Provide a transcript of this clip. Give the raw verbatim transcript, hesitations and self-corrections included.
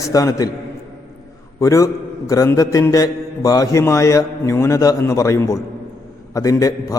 അടിസ്ഥാനത്തിൽ ഒരു ഗ്രന്ഥത്തിന്റെ ബാഹ്യമായ ന്യൂനത എന്ന് പറയുമ്പോൾ അതിന്റെ.